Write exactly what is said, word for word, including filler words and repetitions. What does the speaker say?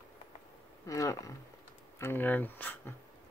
No.